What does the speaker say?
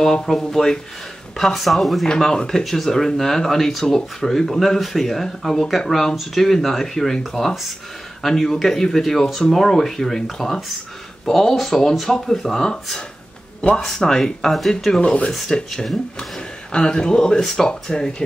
I'll probably pass out with the amount of pictures that are in there that I need to look through, but never fear, I will get round to doing that if you're in class, and you will get your video tomorrow if you're in class. But also on top of that, last night I did do a little bit of stitching and I did a little bit of stock taking.